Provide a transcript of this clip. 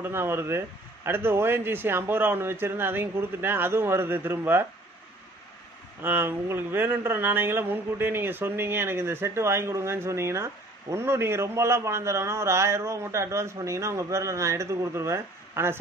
மட்டும்தான் வருது. அடுத்து ONGC 50 ரூபா ஒன்று வச்சுருந்தேன், அதையும் கொடுத்துட்டேன், அதுவும் வருது திரும்ப. உங்களுக்கு வேணுன்ற நாணயங்களை முன்கூட்டியே நீங்கள் சொன்னீங்க, எனக்கு இந்த செட்டு வாங்கி கொடுங்கன்னு சொன்னீங்கன்னா, ஒன்றும் நீங்கள் ரொம்பலாம் பணம் தர வேணாம், ஒரு 1000 ரூபா மட்டும் அட்வான்ஸ் பண்ணிங்கன்னா உங்கள் பேரில் நான் எடுத்து கொடுத்துருவேன். ஆனால்